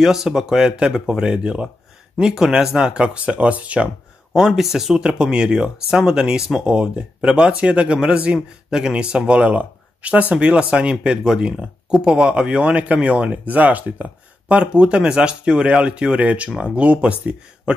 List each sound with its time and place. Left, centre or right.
0.0 s speech: centre; by 3.9 s right
4.5 s speech: centre
5.0 s speech: centre